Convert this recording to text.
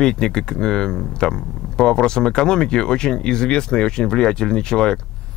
Советник там, по вопросам экономики, очень известный, очень влиятельный человек.